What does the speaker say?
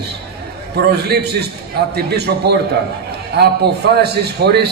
Προσλήψεις από την πίσω πόρτα, αποφάσεις χωρίς